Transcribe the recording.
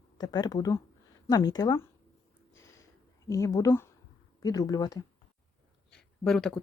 Тепер буду намітила і буду підрублювати. Беру таку.